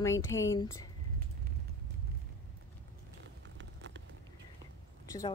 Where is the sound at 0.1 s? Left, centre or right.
Left.